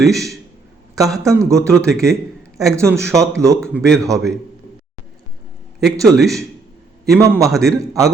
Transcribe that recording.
কাহতান গোত্র থেকে একজন সৎ লোক বের হবে। 41, ইমাম মাহাদির।